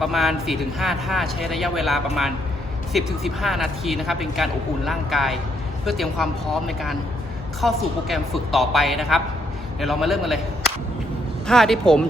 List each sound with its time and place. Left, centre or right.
0.0 s speech: centre